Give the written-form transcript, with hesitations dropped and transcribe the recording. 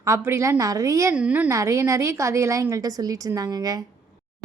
அப்படிலாம் நிறைய இன்னும் நிறைய நிறைய கதையெல்லாம் எங்கள்கிட்ட சொல்லிட்டு இருந்தாங்கங்க.